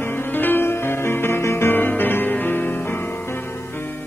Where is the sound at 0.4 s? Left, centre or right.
Left.